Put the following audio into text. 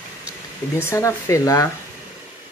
Ebyen sa n ap fè la.